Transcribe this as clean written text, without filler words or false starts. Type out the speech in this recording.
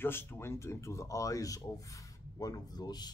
Just went into the eyes of one of those.